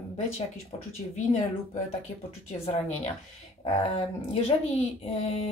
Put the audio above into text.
Być jakieś poczucie winy lub takie poczucie zranienia. Jeżeli